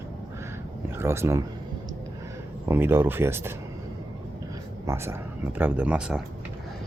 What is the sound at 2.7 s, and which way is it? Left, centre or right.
Speech, centre.